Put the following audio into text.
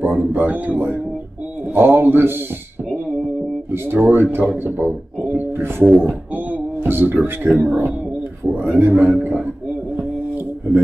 Brought him back to life. All this, the story talks about, is before visitors came around, before any mankind. And